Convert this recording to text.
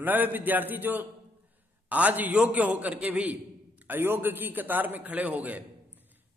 नए विद्यार्थी जो आज योग्य होकर के भी अयोग्य की कतार में खड़े हो गए।